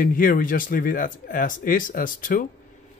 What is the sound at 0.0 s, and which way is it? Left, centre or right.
Speech, left.